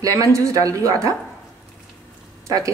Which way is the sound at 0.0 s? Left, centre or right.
Right.